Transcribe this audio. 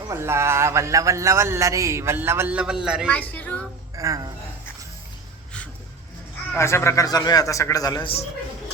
वल्ला वल्ला वल्ला वल्ला रे, वल्ला वल्ला वल्ला रे. माशरू. हा. अशा प्रकारे चालू आहे आता सगळं झालं.